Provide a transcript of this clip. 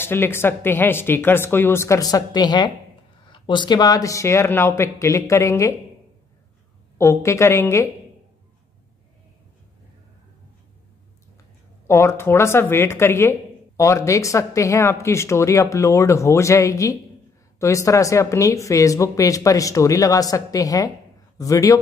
लिख सकते हैं, स्टिकर्स को यूज कर सकते हैं। उसके बाद शेयर now पे क्लिक करेंगे, ओके करेंगे और थोड़ा सा वेट करिए और देख सकते हैं आपकी स्टोरी अपलोड हो जाएगी। तो इस तरह से अपनी फेसबुक पेज पर स्टोरी लगा सकते हैं। वीडियो।